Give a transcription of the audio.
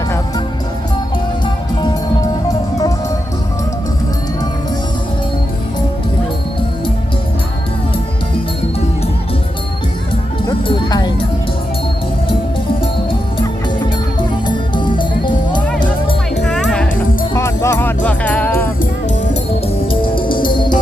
ครับ ชุดภูไทย ฮ้อนบ่ฮ้อนบ่ครับ